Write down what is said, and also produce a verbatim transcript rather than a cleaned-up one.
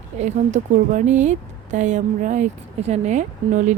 এখন তো কোরবানি ঈদ, তাই আমরা এখানে নলি।